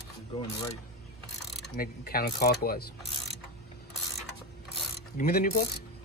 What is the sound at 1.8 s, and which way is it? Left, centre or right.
Speech, left.